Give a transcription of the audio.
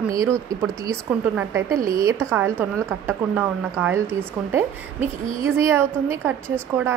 మీరు ఇప్పుడు తీసుకుంటున్నట్టయితే లేత కాయలు, తొనలు కట్టకుండా ఉన్న కాయలు తీసుకుంటే మీకు ఈజీ అవుతుంది కట్ చేసుకోవడానికి.